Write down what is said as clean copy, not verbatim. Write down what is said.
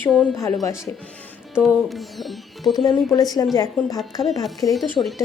ভীষণ ভালোবাসে। তো প্রথমে আমি বলেছিলাম যে এখন ভাত খাবে, ভাত খেলেই তো শরীরটা।